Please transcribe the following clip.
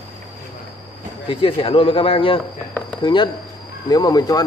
Thì chia sẻ luôn với các bác nhé. Thứ nhất, nếu mà mình cho ăn.